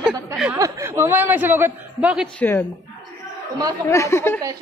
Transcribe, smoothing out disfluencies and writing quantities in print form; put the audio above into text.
Labas ka na? Mamaya may sumagot, bakit Shell? Pumasok ka sa confession.